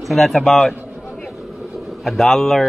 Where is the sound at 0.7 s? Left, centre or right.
Centre.